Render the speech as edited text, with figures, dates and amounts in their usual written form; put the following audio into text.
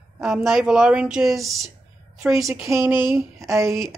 Navel oranges, 3 zucchini, a